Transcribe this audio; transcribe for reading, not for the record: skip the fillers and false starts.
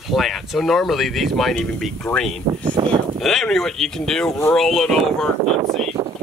plant. So normally these might even be green. Still. And then what you can do, roll it over. Let's see.